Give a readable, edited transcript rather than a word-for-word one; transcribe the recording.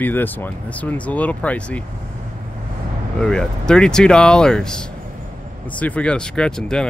Be this one. This one's a little pricey. What are we at? $32. Let's see if we got a scratch and dent.